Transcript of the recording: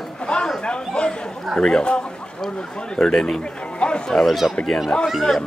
Here we go. Third inning. Tyler's up again at the